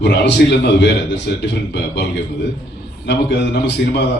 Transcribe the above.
ஒரு அரசியல்னு அது வேற, that's different ball game. அது நமக்கு சினிமா தான்.